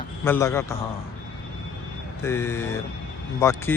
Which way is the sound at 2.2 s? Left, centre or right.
Centre.